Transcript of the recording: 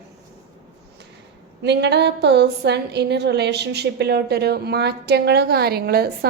നിങ്ങളുടെ പേഴ്സൺ ഇനി റിലേഷൻഷിപ്പിലോട്ടൊരു മാറ്റങ്ങൾ കാര്യങ്ങൾ.